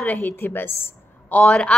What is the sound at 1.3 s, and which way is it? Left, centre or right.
Speech, centre.